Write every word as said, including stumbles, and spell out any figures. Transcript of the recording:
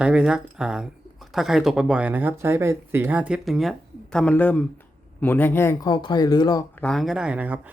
ช้ไปสักอ่าถ้าใครตกบ่อยๆนะครับ ใช้ไปสี่ห้าทริปอย่างเงี้ย ถ้ามันเริ่ม หมุนแห้งๆค่อยๆรื้อลอกล้างก็ได้นะครับ